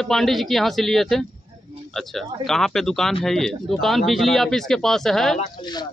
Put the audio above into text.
पांडे जी के यहाँ से लिए थे। अच्छा, कहाँ पे दुकान है ये? दुकान बिजली ऑफिस के पास है।